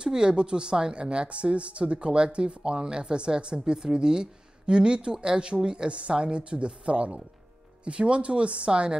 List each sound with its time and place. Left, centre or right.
0.0 s speech: right